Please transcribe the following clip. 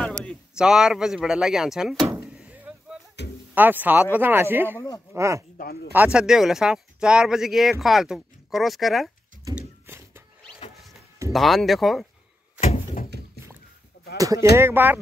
4 बजे बड़ा लगे छन, अब 7 बजना सी। हाँ अच्छा देख लो साहब, 4 बजे के खाल तो क्रॉस करा। धान देखो एक बार।